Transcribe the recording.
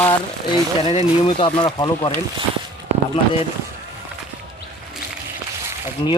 আর এই চ্যানেলে নিয়মিত আপনারা ফলো করেন, আপনাদের এক নিয়ম।